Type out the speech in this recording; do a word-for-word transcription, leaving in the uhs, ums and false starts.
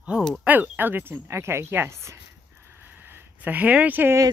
Oh, oh, Elgerton. Okay, yes. So here it is.